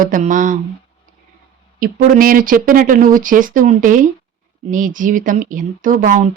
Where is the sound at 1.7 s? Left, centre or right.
Right.